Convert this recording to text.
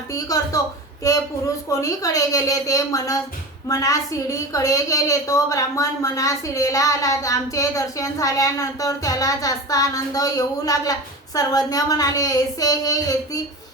आरती करतो. ते पुरुष कोणीकडे गेले? ते मनासिडीकडे गेले. तो ब्राह्मण मनासिडीला आला. आमचे दर्शन झाल्यानंतर त्याला जास्त आनंद येऊ लागला. सर्वज्ञ म्हणाले, ऐसे हे येती.